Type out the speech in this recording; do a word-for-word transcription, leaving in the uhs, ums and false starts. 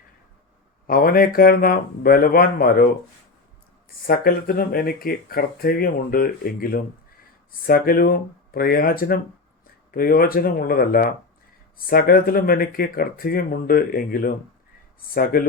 അവനേക്കാൾ നാം ബലവാന്മാരോ? സകലത്തിനും എനിക്ക് കർത്തവ്യമുണ്ട്, എങ്കിലും സകലവും പ്രയോജനം പ്രയോജനമുള്ളതല്ല. സകലത്തിലും എനിക്ക് കർത്തവ്യമുണ്ട്, എങ്കിലും സകലവും.